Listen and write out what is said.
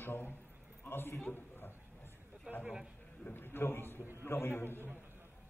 Ensuite, avant, le prix Cloris, le prix Glorieuse.